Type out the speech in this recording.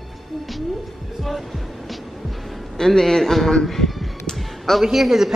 And then over here, here's a